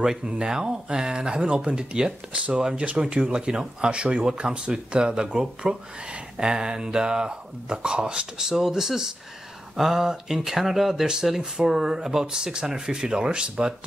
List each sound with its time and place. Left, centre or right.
0.0 s speech: centre